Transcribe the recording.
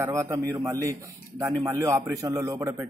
తర్వాత మీరు మళ్ళీ దాన్ని మళ్ళీ ఆపరేషన్లో లోపల పెట్టి.